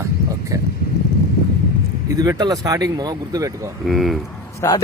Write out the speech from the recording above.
Okay, ఇది పెట్టాల starting మామ, గుర్తు పెట్టుకో. స్టార్టింగ్.